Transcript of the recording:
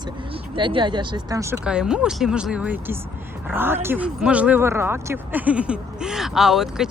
Та дядя щось там шукає. Мушлі, можливо, якісь раків, можливо, раків. А от.